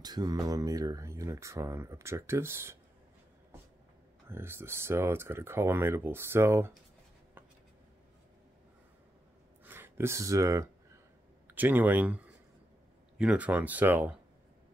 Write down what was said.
2mm Unitron objectives. There's the cell. It's got a collimatable cell. This is a genuine Unitron cell.